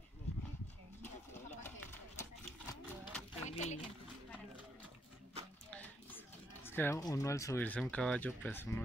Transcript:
Es que uno al subirse a un caballo, pues uno